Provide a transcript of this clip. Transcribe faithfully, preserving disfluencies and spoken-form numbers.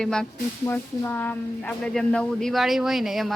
એમાં ક્રિસમસમાં આપણે જેમ નવું દિવાળી હોય ને એમ.